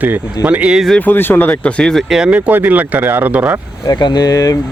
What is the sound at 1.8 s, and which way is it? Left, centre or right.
Speech, centre.